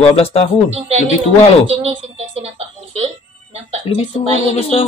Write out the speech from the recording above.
12 tahun. Lebih tua loh. Ni sentiasa nampak muda, nampak Lebih tua 12 tahun.